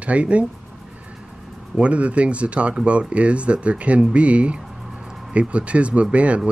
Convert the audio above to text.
Tightening. One of the things to talk about is that there can be a platysma band.